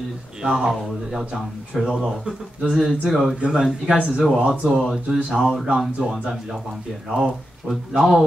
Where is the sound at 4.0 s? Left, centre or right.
Right.